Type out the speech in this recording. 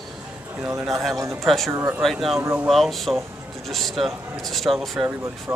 You know, they're not handling the pressure right now real well, so they're just it's a struggle for everybody, for